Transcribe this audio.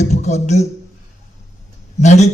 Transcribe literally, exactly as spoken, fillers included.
வந்து நடி.